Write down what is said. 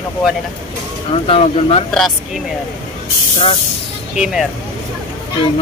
Kinukuha nila. Anong tawag doon, Mar? Trash skimmer. Trash Skimmer. Skimmer.